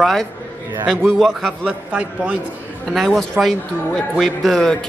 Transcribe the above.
Right? Yeah. And we have left 5 points. And I was trying to equip the